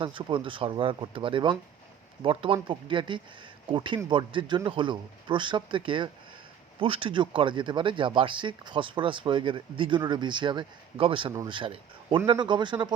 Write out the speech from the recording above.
পর্যন্ত সরবরাহ করতে পারে এবং বর্তমান প্রক্রিয়াটি কঠিন বর্জ্যের জন্য হলেও প্রস্রাব থেকে পুষ্টি যোগ করা যেতে পারে, যা বার্ষিক ফসফরাস প্রয়োগের দ্বিগুণেরও বেশি হবে গবেষণা অনুসারে। অন্যান্য গবেষণা।